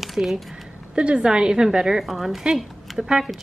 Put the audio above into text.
See the design even better on, hey, the packaging.